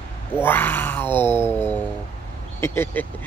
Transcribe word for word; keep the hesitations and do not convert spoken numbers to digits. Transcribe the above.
Wow.